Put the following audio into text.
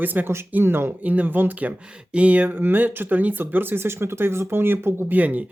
Powiedzmy jakąś innym wątkiem. I my, czytelnicy, odbiorcy, jesteśmy tutaj zupełnie pogubieni.